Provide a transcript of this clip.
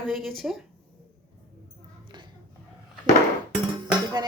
হয়ে গেছে। এখানে।